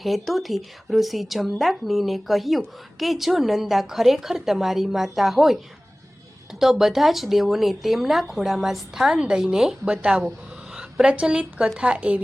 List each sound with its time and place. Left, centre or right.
0.0 s speech: centre
6.6 s a woman's voice: centre